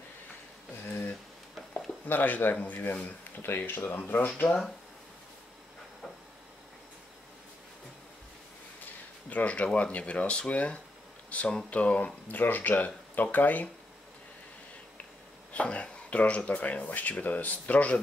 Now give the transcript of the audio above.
Na razie, tak jak mówiłem, tutaj jeszcze dodam drożdże. Drożdże ładnie wyrosły. Są to drożdże Tokaj. Drożdże Tokaj, no właściwie to jest drożdże.